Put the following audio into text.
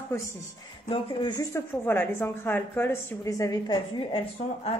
Aussi. Donc juste pour voilà les encres à alcool, si vous les avez pas vues, elles sont à